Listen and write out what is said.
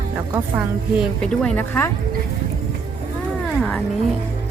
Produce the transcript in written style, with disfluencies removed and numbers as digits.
แล้วก็ฟังเพลงไปด้วยนะคะ อันนี้